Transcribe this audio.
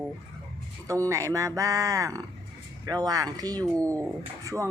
ตรงไหนมาบ้าง ระหว่างที่อยู่ช่วง